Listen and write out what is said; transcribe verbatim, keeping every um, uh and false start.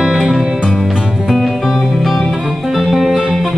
(no speech)